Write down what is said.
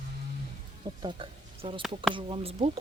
Отак. Зараз покажу вам збоку.